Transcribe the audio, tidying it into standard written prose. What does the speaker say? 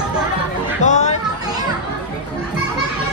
Bye.